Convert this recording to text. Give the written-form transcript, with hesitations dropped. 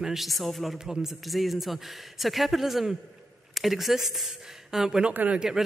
Managed to solve a lot of problems of disease and so on. So capitalism, it exists. We're not going to get rid